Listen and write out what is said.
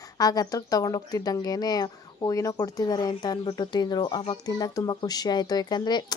ಆಗ ಹತ್ರಕ್ಕೆ ತೊಗೊಂಡೋಗ್ತಿದ್ದಂಗೆ ಓ ಏನೋ ಕೊಡ್ತಿದ್ದಾರೆ ಅಂತ ಅಂದ್ಬಿಟ್ಟು ತಿಂದರು. ಆವಾಗ ತಿಂದಾಗ ತುಂಬ ಖುಷಿ ಆಯಿತು. ಯಾಕಂದರೆ.